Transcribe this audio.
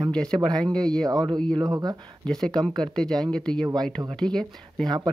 हम जैसे बढ़ाएंगे ये और येलो होगा, जैसे कम करते जाएंगे तो ये वाइट होगा, ठीक है। तो यहाँ पर।